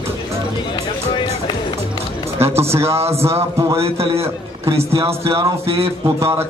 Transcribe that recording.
Ето сега за победители Кристиян Стоянов и подарък.